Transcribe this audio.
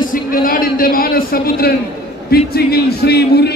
നാടിന്റെ മാനസപുത്രൻ പിച്ചിങ്ങിൽ ശ്രീ മുരളി.